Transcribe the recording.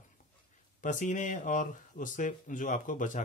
पसीने और उससे जो आपको बचा।